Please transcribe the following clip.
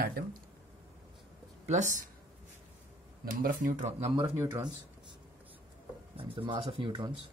Atom plus number of neutrons and the mass of neutrons.